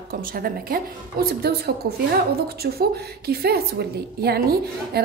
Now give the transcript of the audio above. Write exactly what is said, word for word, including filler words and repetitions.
لكمش هذا مكان، وتبداو تحكوا فيها ودوك تشوفوا كيفاه تولي. يعني.